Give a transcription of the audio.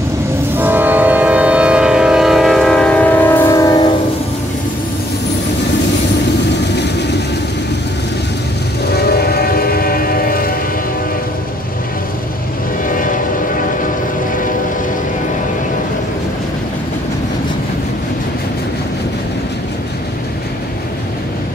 (no speech)